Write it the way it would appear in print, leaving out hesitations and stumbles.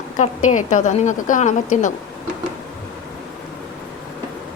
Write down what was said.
കട്ടയായിട്ടോ, അതാ നിങ്ങൾക്ക് കാണാൻ പറ്റുന്നുണ്ടാവും.